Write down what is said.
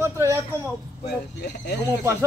Otro ya como pasó.